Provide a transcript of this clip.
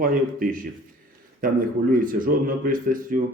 В тиші та не хвилюється жодною пристрастю.